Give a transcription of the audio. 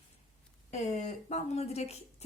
Ben buna direkt